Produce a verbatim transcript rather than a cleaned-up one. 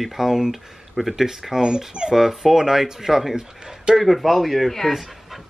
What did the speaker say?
pounds with a discount for four nights, which I think is very good value because. Yeah.